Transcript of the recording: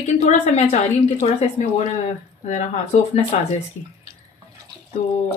लेकिन थोड़ा सा मैं चाह रही हूँ कि थोड़ा सा इसमें और ज़रा हाँ सॉफ्टनेस आ जाए इसकी। तो।